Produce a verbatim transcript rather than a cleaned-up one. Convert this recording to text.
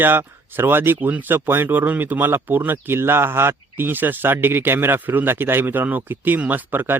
सर्वाधिक उंच पॉईंटवरून मी तुम्हाला पूर्ण किल्ला हा तीनशे साठ डिग्री कॅमेरा फिरून दाखवत आहे मित्रांनो. किती मस्त प्रकारे.